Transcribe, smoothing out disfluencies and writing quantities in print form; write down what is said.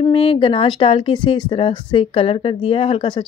में गनाश डाल के इसे इस तरह से कलर कर दिया है, हल्का सा।